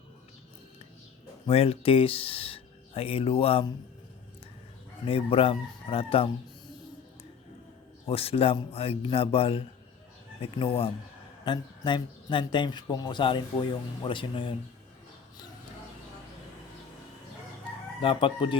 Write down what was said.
Mueltis, Ailuam, Nebram, Ratam, Oslam, Agnabal, Meknuam. Nine times pong usarin po yung orasyon na yun. Dapat po.